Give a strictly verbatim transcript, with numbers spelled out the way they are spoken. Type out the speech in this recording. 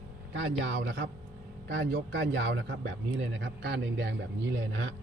ก้านยาวนะครับ ก้านยกก้านยาวนะครับ แบบนี้เลยนะครับ ก้านแดงๆแบบนี้เลยนะฮะ